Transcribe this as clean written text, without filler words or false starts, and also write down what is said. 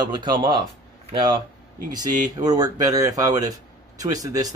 Able to come off. Now you can see it would have worked better if I would have twisted this